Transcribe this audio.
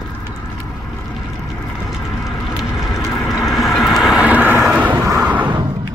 (no speech)